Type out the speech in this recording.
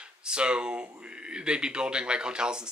So they'd be building like hotels and